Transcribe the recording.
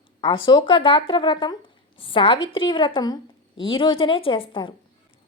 అశోకదాత్ర వ్రతం, సావిత్రి వ్రతం ఈ రోజునే చేస్తారు.